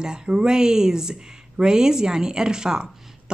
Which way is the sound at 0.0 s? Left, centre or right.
Centre.